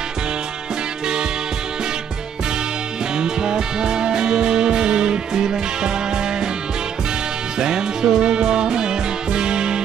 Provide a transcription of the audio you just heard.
New time, you're feeling fine. Sand so warm and clean.